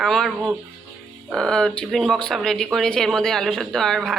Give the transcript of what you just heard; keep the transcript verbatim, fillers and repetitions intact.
আমার tiffin box সব ready করে নিয়েছি, এর মধ্যে আলু সেদ্ধ আর ভাত।